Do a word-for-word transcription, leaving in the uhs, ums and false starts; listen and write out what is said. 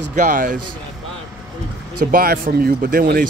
Guys to buy from you, but then when they